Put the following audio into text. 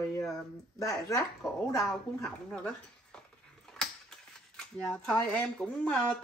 Rát cổ đau cuống họng rồi đó. Dạ thôi em cũng.